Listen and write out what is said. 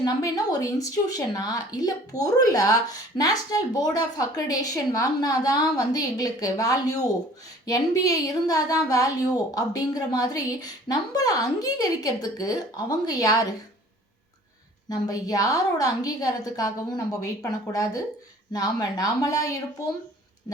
நம்ம என்ன ஒரு இன்ஸ்டிடியூஷனா இல்லை பொருளா? National board of accreditation வாங்கினாதான் வந்து எங்களுக்கு வேல்யூ, NBA இருந்தால் தான் வேல்யூ அப்படிங்கிற மாதிரி நம்மளை அங்கீகரிக்கிறதுக்கு அவங்க யார்? நம்ம யாரோட அங்கீகாரத்துக்காகவும் நம்ம வெயிட் பண்ணக்கூடாது. நாம் நாமளாக இருப்போம்.